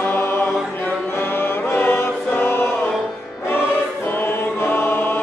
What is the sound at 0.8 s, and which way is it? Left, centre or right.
Music, left.